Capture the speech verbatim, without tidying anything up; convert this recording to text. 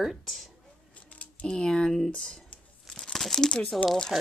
And I think there's a little heart.